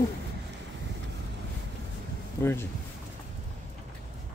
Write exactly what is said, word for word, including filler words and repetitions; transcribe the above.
Where is he?